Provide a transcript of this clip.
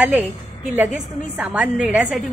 आले की लगेच तुम्ही सामान नेण्यासाठी.